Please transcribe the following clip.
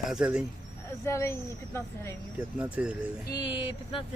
А зелень? Зелень 15 гривень. 15 гривень. І 15.